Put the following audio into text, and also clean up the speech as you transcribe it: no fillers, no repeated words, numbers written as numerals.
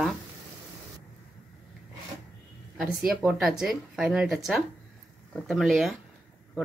அரிசியை போட்டாச்சு. ஃபைனல் டச்சாக கொத்தமல்லியை.